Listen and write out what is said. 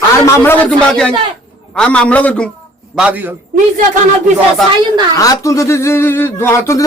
আঁই মামলা গইজ্জুম বাজি আঁই। আঁই মামলা গইজ্জুম বাজি। নির্যাতনর বিচার চাই না। আঁত্তুন যদি, দোয়ানত্তুন যদি।